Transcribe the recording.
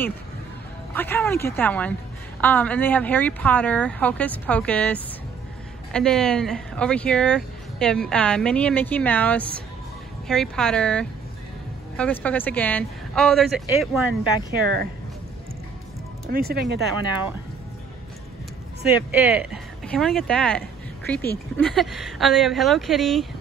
I kind of want to get that one. And they have Harry Potter, Hocus Pocus. And then over here, they have Minnie and Mickey Mouse, Harry Potter, Hocus Pocus again. Oh, there's an It one back here. Let me see if I can get that one out. So they have It. I kind of want to get that. Creepy. They have Hello Kitty.